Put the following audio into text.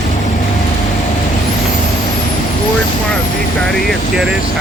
કોઈ પણ અધિકારી અત્યારે.